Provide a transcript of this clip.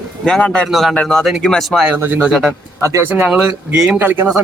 ഞാൻ കണ്ടായിരുന്നു. അതെനിക്ക് വിഷമമായിരുന്നു ജിന്റോ ചേട്ടൻ. അത്യാവശ്യം ഞങ്ങള് ഗെയിം കളിക്കുന്ന.